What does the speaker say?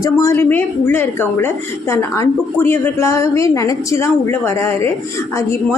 நிஜமாலுமே உள்ளே இருக்கவங்கள தன் அன்புக்குரியவர்களாகவே நினச்சி தான் உள்ளே வராரு. அது.